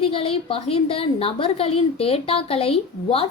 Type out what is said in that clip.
செய்திகளை பகிர்ந்த நபர்களின் டேட்டாக்களை.